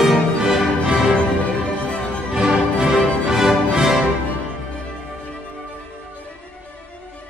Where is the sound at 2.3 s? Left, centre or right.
Centre.